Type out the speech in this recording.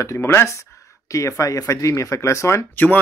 115. Okay, EFI, EFI Dream, EFI Class 1. Cuma